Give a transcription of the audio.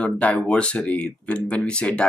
Diversity, when we say